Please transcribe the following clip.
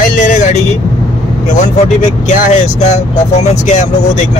ले रहे गाड़ी की कि 140 पे क्या है इसका परफॉर्मेंस क्या है, हम लोग वो देखना।